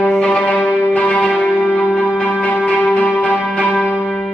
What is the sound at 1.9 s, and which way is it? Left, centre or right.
Music, left.